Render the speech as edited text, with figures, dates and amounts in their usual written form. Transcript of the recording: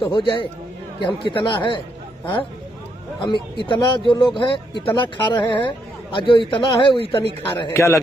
तो हो जाए कि हम कितना हैं। हाँ? हम इतना जो लोग हैं इतना खा रहे हैं और जो इतना है वो इतनी खा रहे हैं। क्या?